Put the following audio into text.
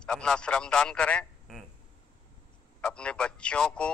अपना श्रमदान करें, अपने बच्चों को।